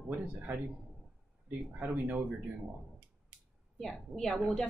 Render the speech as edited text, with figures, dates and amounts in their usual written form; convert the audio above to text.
What is it? How do we know if you're doing well? Yeah, we'll definitely.